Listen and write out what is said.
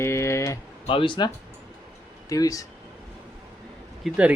22 ना 23, किती तारीख?